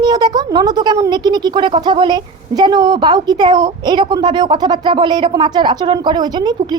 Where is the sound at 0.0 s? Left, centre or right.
Centre.